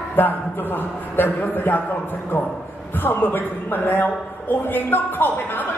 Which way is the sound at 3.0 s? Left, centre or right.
Left.